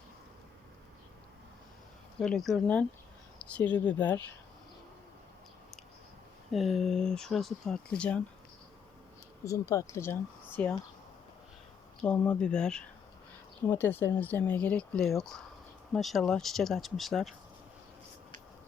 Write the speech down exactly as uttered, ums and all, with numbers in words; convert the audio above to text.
Böyle görünen sivri biber. Ee, şurası patlıcan. Uzun patlıcan, siyah. Dolma biber. Domateslerimiz demeye gerek bile yok. Maşallah çiçek açmışlar.